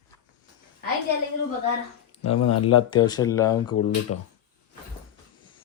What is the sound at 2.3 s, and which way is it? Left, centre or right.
Speech, left.